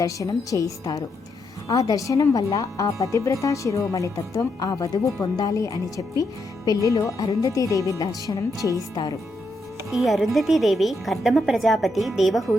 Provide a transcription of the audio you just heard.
దర్శనం చేయిస్తారు. ఆ దర్శనం వల్ల ఆ పతివ్రతా శిరోమణి తత్వం ఆ వధువు పొందాలి అని చెప్పి పెళ్లిలో అరుంధతీదేవి దర్శనం చేయిస్తారు. ఈ అరుంధతీదేవి కర్దమ ప్రజాపతి దేవహూతి.